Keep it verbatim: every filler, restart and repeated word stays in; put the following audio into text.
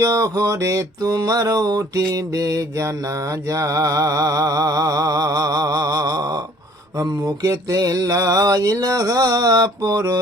জহরে তোমার উঠিবে জানাজা। মুখেতে লা ইলাহা পড়।